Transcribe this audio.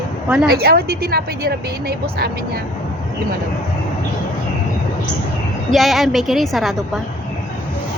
Wala. Ay, awat di tinapay di rabi, naibos amin niya. Di malam. Di ay ang bakery, sarado pa.